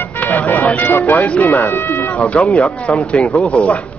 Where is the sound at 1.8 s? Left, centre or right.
Left.